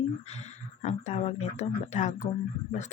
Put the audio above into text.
Ang tawag nito, dagom. Basta.